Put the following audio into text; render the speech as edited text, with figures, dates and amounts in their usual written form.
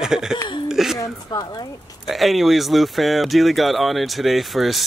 You're on spotlight. Anyways, Lou fam, Dealey got honored today for his